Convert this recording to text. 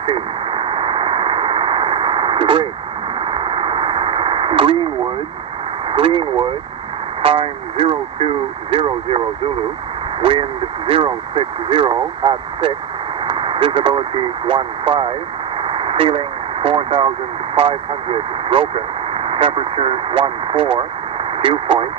Feet. Break. Greenwood, Greenwood, time 0200 Zulu, wind 060 at 6, visibility 15, ceiling 4,500 broken, temperature 14, dew point.